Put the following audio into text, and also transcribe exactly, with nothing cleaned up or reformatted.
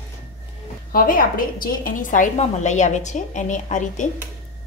હવે આપણે જે એની સાઈડમાં મલાઈ આવે છે એને આ રીતે.